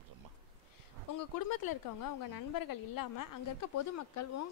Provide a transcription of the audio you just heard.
உங்கள் குடும்பத்தில் இருக்கவங்க, உங்கள் நண்பர்கள் இல்லாமல் அங்கே இருக்க பொதுமக்கள்.